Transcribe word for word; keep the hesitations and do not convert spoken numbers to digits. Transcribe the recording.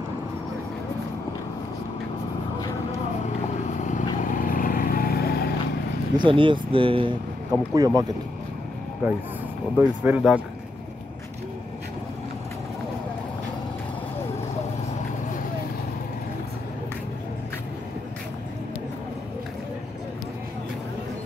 This one here is the Kamukuywa market, guys. Although it's very dark.